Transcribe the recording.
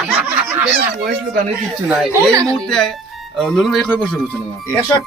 এখানে বয়স লুকানোর কিচ্ছু নাই। এই মুহূর্তে লুলন ভাই কয় বছর হচ্ছে না?